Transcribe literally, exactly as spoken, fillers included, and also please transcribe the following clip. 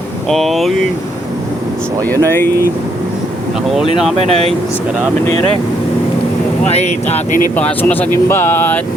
Ay. So ayun ay. Nahuli namin ay. Karami nire. Ay, atin ipasok na sa gimbat.